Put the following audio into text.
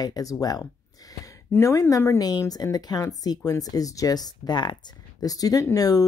As well. Knowing number names and the count sequence is just that. The student knows